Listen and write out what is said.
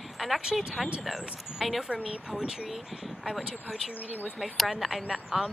And actually attend to those. I know for me, poetry, I went to a poetry reading with my friend that I met on